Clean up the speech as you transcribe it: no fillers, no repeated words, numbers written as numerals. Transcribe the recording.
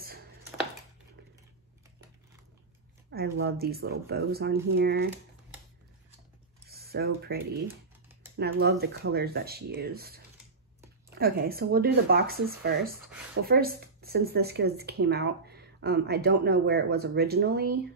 I love these little bows on here. So pretty. And I love the colors that she used. Okay, so we'll do the boxes first. Well, first, since this came out, I don't know where it was originally.